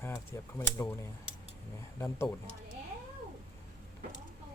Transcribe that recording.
เสียบเข้าไปในรูเนี่ยเห็นไหมด้านตูดเนี่ย